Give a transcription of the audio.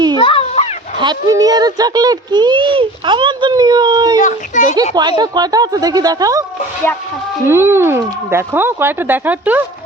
Happy new ইয়ারের chocolate কি আমার জন্য? দেখি কয়টা কয়টা আছে, দেখি দেখাও। দেখো কয়টা, দেখাও একটু।